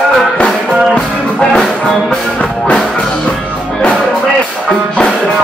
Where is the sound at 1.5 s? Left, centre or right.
Centre.